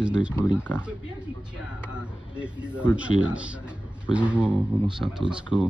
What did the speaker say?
Esses dois pra brincar. Curti eles. Depois eu vou mostrar todos que eu